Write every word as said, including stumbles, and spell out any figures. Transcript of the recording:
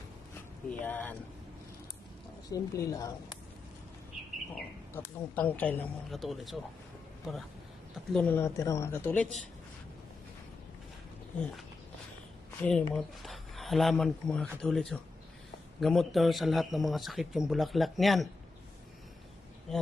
Yan. Simple lang. Oh, tatlong tangkay lang mga katulits. Oh, para tatlo na lang natira mga katulits. Yan. Yan yung mga halaman ko mga katulits. Oh. Gamot daw sa lahat ng mga sakit yung bulaklak niyan.